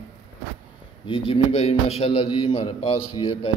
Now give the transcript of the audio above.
जी Jimmy भाई माशाल्लाह जी हमारे पास ये।